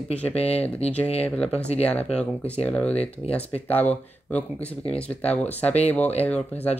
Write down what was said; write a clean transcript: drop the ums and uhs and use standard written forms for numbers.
Semplice da digerire per la brasiliana, però comunque sia, ve l'avevo detto, mi aspettavo, o comunque sia perché mi aspettavo, sapevo e avevo il presagio.